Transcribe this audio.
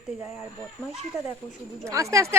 যায়। আর বদমাইশিটা দেখো শুধু আস্তে আস্তে।